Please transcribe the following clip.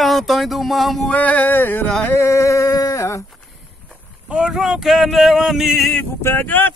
Antônio do Mamoeira, é. Ô João que é meu amigo, pega.